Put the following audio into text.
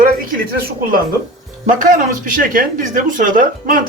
2 litre su kullandım. Makarnamız pişerken biz de bu sırada mantar